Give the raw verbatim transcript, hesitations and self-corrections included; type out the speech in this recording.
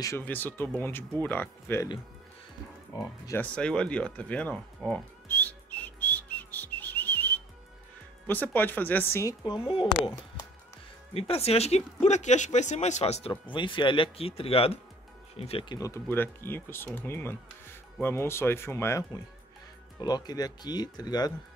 Deixa eu ver se eu tô bom de buraco, velho. Ó, já saiu ali, ó, tá vendo, ó? Ó. Você pode fazer assim como... Vem pra cima, acho que por aqui acho que vai ser mais fácil, tropa. Vou enfiar ele aqui, tá ligado? Deixa eu enfiar aqui no outro buraquinho, que eu sou ruim, mano. Com a mão só e filmar é ruim. Coloca ele aqui, tá ligado?